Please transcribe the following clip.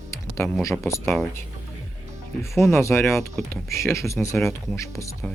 Там можна поставити телефон на зарядку, там ще щось на зарядку можна поставити.